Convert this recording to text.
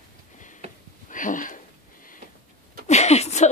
So